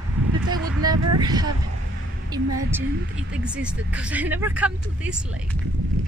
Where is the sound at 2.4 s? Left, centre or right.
Right.